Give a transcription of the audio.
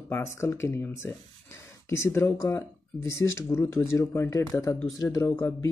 Pascal के नियम से। किसी द्रव का विशिष्ट गुरुत्व 0.8 तथा दूसरे द्रव का